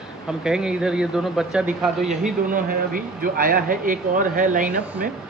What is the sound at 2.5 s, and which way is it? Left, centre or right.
Speech, right.